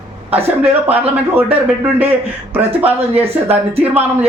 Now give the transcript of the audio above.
అసెంబ్లీలో పార్లమెంట్లో ఒడ్డారు బెడ్డుండి ప్రతిపాదన చేస్తే దాన్ని తీర్మానం.